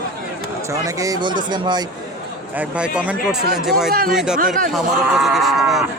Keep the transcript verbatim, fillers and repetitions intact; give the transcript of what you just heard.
আচ্ছা, অনেকেই বলতেছিলেন ভাই, এক ভাই কমেন্ট করছিলেন যে ভাই দুই দাঁতের খামার উপযোগী।